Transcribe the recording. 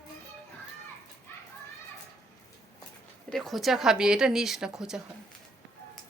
এটা খোঁচা খাবি, এটা নিস না, খোঁচা খাবি।